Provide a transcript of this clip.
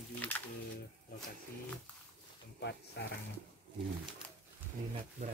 Menuju ke lokasi tempat sarang linak.